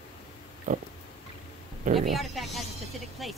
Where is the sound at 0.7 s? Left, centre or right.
Right.